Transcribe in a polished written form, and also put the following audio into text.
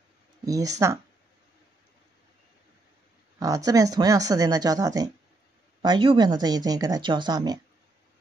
一上。好，这边是同样4针的交叉针，把右边的这一针给它交上面。